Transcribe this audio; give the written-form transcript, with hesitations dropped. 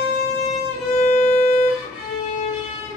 (no speech)